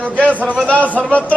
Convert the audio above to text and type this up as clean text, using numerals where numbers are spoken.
సర్వదా సర్వత్ర.